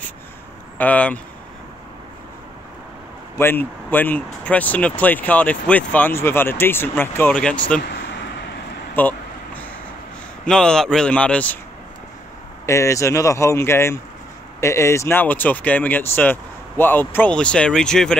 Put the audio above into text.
When Preston have played Cardiff with fans, we've had a decent record against them. But none of that really matters. It is another home game. It is now a tough game against what I'll probably say a rejuvenated